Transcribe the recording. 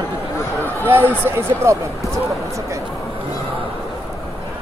Yeah, it's a problem. It's a problem. It's okay.